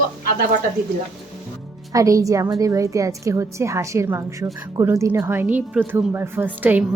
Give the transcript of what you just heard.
আদা বাটা দিয়ে দিলাম। আর এই যে আমাদের বাড়িতে আজকে হচ্ছে হাঁসের মাংস, কোনোদিনও হয়নি, প্রথমবার ফার্স্ট টাইম।